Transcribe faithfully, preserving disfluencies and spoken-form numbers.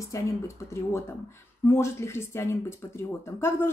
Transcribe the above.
Христианин быть патриотом? Может ли христианин быть патриотом? Как должны